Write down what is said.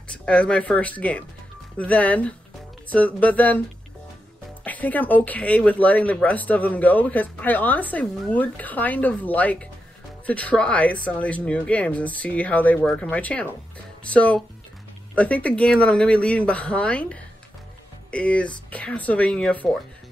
As my first game. But then I think I'm okay with letting the rest of them go because I honestly would kind of like to try some of these new games and see how they work on my channel. So I think the game that I'm going to be leaving behind is Castlevania 4.